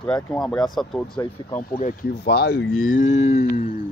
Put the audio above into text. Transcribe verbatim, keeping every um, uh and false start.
Um abraço a todos aí, ficam por aqui. Valeu!